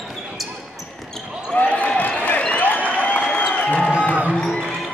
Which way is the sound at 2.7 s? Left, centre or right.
Left.